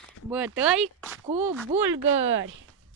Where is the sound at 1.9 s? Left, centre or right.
Right.